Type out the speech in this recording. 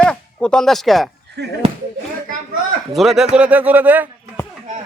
কুতন দেশকে জোরে দে, জোরে দে, জোরে দে।